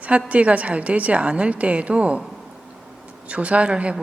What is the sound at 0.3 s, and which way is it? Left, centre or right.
A woman's voice, right.